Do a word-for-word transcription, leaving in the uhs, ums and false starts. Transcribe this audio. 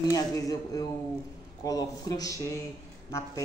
Às vezes eu, eu coloco crochê na peça.